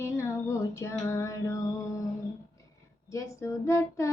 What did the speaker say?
નવો ચાળો. જસોદા.